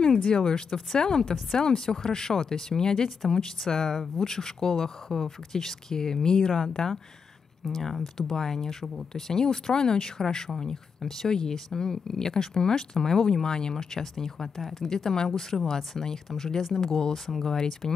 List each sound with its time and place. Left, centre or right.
0.0 s speech: left
6.5 s speech: centre
7.8 s speech: centre
9.3 s speech: centre
11.0 s speech: centre
11.2 s speech: left
13.7 s speech: centre